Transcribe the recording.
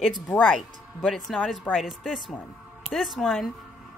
It's bright, but it's not as bright as this one. This one